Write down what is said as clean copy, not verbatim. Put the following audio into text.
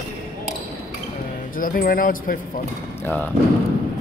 And just, I think right now I just play for fun.